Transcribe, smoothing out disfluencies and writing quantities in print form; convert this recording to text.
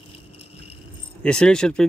Если Ричард.